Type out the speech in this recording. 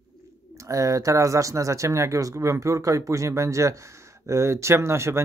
Teraz zacznę zaciemniać, jak już zgubię piórko i później będzie ciemno się będzie.